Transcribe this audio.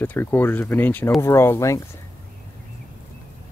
To 3/4 of an inch in overall length.